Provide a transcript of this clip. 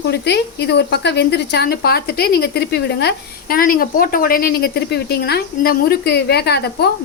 கொடுத்து இது ஒரு பக்கம் வெந்துருச்சான்னு பார்த்துட்டு நீங்கள் திருப்பி விடுங்க. ஏன்னா நீங்கள் போட்ட உடனே நீங்கள் திருப்பி விட்டிங்கன்னா இந்த முறுக்கு வேகாதப்போ.